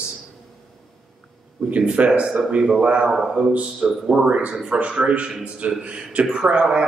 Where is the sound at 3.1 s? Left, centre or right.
Centre.